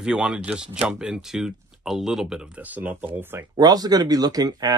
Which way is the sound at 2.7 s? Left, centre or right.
Right.